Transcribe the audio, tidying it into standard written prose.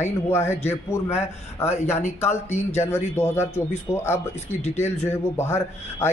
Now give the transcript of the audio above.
हुआ है जयपुर में, यानी कल 3 जनवरी 2024 को। अब इसकी डिटेल जो है वो बाहर आई।